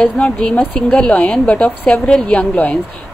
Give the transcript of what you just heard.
Does not dream a single lion but of several young lions.